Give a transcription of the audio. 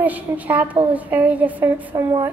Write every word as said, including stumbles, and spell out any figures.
Mission Chapel is very different from what.